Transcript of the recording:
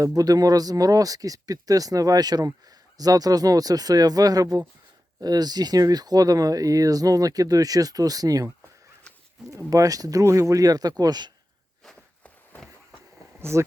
Буде мороз якийсь підтисне вечором. Завтра знову це все я вигребу з їхніми відходами і знову накидаю чистого снігу. Бачите, другий вольєр також.